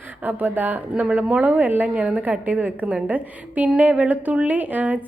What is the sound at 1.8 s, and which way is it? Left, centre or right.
A woman's voice, right.